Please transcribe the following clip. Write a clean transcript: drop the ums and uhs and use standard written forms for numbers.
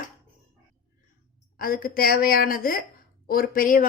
அதுக்கு தேவையானது ஒரு பெரிய.